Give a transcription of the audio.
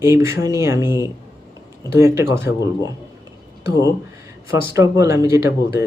এই বিষয় নিয়ে আমি দু একটা কথা বলবো। তো first of all আমি যেটা বলতে